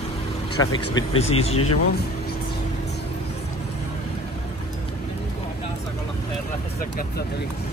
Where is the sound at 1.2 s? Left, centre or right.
Centre.